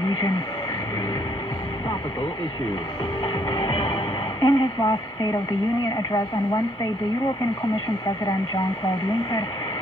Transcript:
Region. Topical issue. In his last State of the Union address on Wednesday, the European Commission President Jean-Claude Juncker